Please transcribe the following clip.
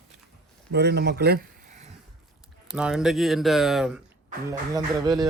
வேறு என்ன மக்களே, நான் இன்றைக்கு என் நிரந்தர வேலையை.